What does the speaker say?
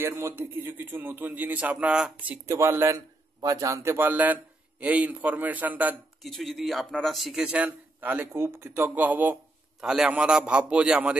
এর মধ্যে কিছু কিছু নতুন জিনিস আপনারা শিখতে পারলেন বা জানতে পারলেন। এই ইনফরমেশানটা কিছু যদি আপনারা শিখেছেন তাহলে খুব কৃতজ্ঞ হব। তাহলে আমরা ভাববো যে আমাদের।